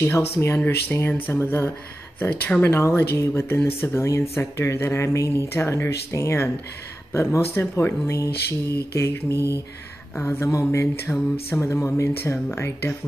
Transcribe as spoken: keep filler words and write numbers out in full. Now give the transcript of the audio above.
She helps me understand some of the, the terminology within the civilian sector that I may need to understand. But most importantly, she gave me uh, the momentum, some of the momentum I definitely